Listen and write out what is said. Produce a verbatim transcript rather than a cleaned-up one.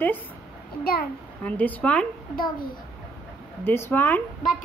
This? Done. And this one? Doggy. This one?